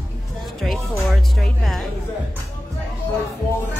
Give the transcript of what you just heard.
Straight forward, straight back.